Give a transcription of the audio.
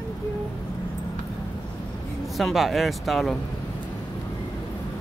Something about Aristotle.